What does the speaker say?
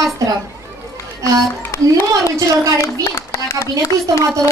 Numărul celor care vin la cabinetul stomatologic.